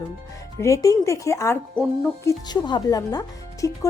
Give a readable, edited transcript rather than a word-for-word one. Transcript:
Rating দেখে আর অন্য কিচ্ছু ভাবলাম না, ঠিক করে।